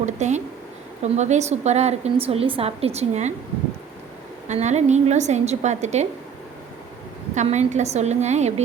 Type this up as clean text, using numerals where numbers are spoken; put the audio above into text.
கொடுத்தேன். ரொம்பவே சூப்பராக இருக்குன்னு சொல்லி சாப்பிட்டுச்சுங்க. அதனால் நீங்களும் செஞ்சு பார்த்துட்டு கமெண்ட்டில் சொல்லுங்கள் எப்படி.